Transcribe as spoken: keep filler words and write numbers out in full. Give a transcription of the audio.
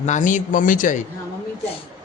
नानी मम्मीची आई. हा, मम्मीची आई.